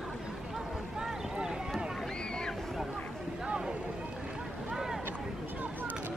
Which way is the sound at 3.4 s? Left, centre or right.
Right.